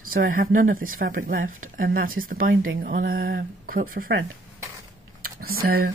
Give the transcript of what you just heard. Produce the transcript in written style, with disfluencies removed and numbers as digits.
So I have none of this fabric left, and that is the binding on a quilt for a friend. So.